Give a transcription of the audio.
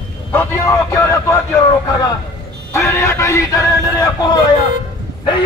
Tũthiũrũrũke ũrĩa twathiũrũrũkaga, twĩre andũ ihinda rĩrĩ nĩ rĩa kũhoya. Nĩ.